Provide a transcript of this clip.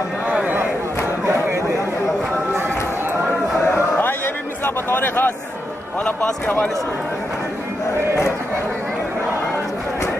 हाँ, ये भी मिसरा बतौर ख़ास मौला अब्बास के हवाले से।